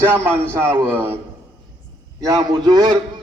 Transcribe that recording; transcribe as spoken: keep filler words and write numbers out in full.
त्या माणसावर या मुजोर.